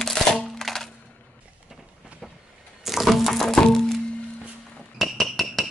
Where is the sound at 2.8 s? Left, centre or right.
Centre.